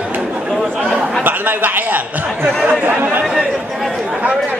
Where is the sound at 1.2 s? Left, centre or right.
Right.